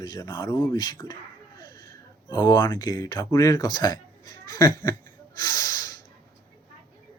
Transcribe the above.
যান আরো বেশি করে ভগবানকে, ঠাকুরের কথায়।